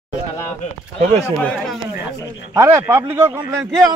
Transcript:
চবেই চিনে। আৰে, পাব্লিকৰ কমপ্লেইন কি?